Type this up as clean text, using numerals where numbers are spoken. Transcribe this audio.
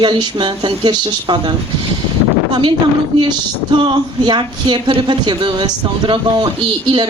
Stawialiśmy ten pierwszy szpadel. Pamiętam również to, jakie perypetie były z tą drogą i ile